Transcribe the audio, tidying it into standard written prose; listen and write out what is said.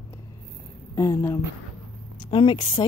And I'm excited.